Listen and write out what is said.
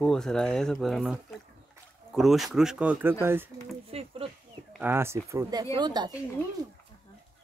Jugo será eso, pero no. Crush, crush, ¿cómo creo que es? Sí, fruta. Ah, sí, fruta. De frutas.